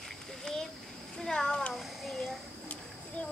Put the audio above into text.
Jadi, sudah awal dia.